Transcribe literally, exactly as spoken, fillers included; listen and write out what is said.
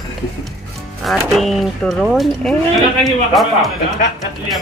Ating turon. Eh.